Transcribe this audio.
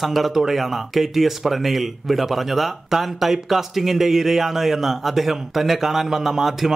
സങ്കടത്തോടെയാണ് KTS പടന്നയിൽ വിട പറഞ്ഞത്. താൻ ടൈപ്പ് കാസ്റ്റിംഗിന്റെ ഇരയാണ് എന്ന് അദ്ദേഹം തന്നെ കാണാൻ വന്ന മാധ്യമ